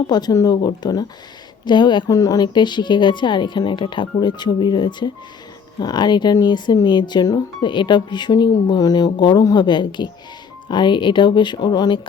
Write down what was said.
পছন্দও করতো না। যাই হোক, এখন অনেকটাই শিখে গেছে। আর এখানে একটা ঠাকুরের ছবি রয়েছে, আর এটা নিয়ে এসে মেয়ের জন্য। তো এটা ভীষণই মানে গরম হবে আর কি। আর এটাও বেশ ওর অনেক।